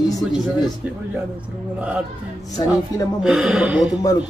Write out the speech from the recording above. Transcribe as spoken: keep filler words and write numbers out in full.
Sanii fi nama mootummaa mootummaa nuti.